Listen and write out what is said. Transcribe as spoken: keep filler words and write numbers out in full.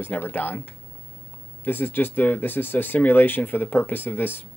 Was never done. This is just a, this is a simulation for the purpose of this.